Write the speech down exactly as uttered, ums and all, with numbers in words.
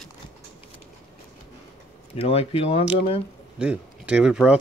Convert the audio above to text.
You don't like Pete Alonso, man? Dude, David Peralta.